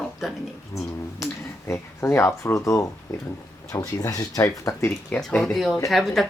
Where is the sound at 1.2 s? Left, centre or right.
Left.